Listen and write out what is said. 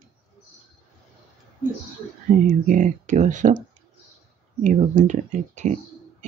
여기에 끼워서 이 부분도 이렇게.